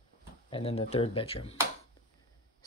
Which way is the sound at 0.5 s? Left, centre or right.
Centre.